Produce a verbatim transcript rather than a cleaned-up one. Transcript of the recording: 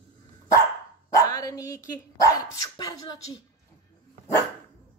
Para, Nick. Para, para de latir.